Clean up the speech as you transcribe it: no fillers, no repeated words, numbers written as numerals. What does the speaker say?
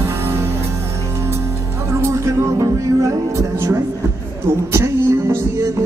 I've been working on the rewrite, that's right. Gonna change the end.